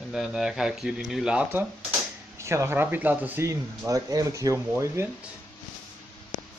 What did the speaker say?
En dan ga ik jullie nu laten. Ik ga nog rap iets laten zien wat ik eigenlijk heel mooi vind.